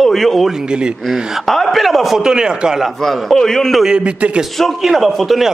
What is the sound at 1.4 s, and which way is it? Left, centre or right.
Speech, centre.